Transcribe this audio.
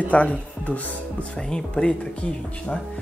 Detalhe dos ferrinhos preto aqui, gente, né?